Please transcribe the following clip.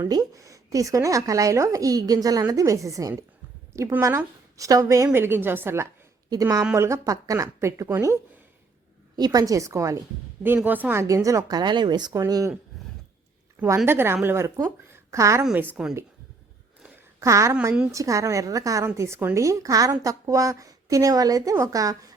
తీసుకొని ఆ కళాయిలో ఈ గింజలు అన్నది వేసేసేయండి. ఇప్పుడు మనం స్టవ్ ఏం వెలిగించవసరంలా, ఇది మామూలుగా పక్కన పెట్టుకొని ఈ పని చేసుకోవాలి. దీనికోసం ఆ గింజలు ఒక కళాయిలో వేసుకొని 100 గ్రాముల వరకు కారం వేసుకోండి. కారం మంచి కారం, ఎర్ర కారం తీసుకోండి. కారం తక్కువ తినే వాళ్ళైతే ఒక